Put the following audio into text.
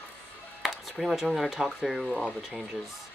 So pretty much I'm going to talk through all the changes.